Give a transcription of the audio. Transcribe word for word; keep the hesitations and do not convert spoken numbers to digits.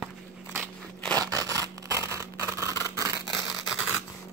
(no speech)